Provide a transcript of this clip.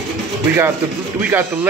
We got the.